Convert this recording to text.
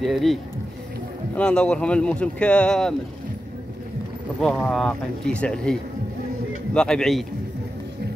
ديالي أنا ندورهم الموسم كامل، باقي متيسع لهي، باقي بعيد.